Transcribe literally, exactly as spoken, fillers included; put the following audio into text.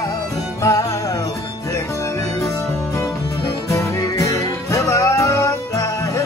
Miles from Texas. Here till I die.